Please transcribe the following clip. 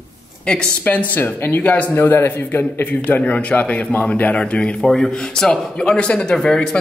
Expensive, and you guys know that if you've done your own shopping, if mom and dad aren't doing it for you. So you understand that they're very expensive.